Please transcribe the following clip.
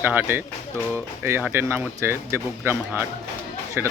হাটে। তো এই হাটের নাম হচ্ছে দেবগ্রাম হাট। সেটা।